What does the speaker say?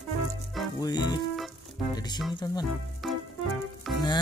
Wih, ada di sini teman-teman.